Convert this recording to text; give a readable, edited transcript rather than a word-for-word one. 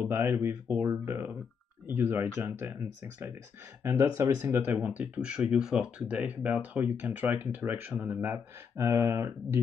Mobile with all the user agent and things like this. And that's everything that I wanted to show you for today about how you can track interaction on a map.